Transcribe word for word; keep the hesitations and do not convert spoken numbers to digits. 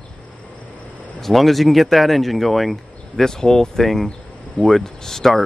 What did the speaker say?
As long as you can get that engine going, this whole thing would start.